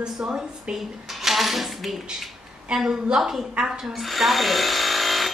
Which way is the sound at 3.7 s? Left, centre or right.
Centre.